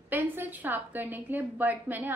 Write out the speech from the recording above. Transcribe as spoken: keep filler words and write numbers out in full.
Pencil sharp करने के लिए, बट मैंने।